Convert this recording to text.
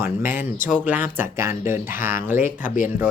อนแม่นโชคลาภจากการเดินทางเลขทะเบียนรถ